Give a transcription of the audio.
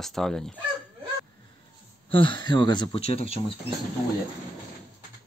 Stavljanje. Evo ga, za početak ćemo ispustiti ulje.